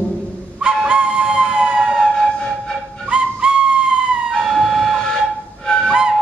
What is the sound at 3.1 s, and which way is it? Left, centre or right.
Whistle, centre.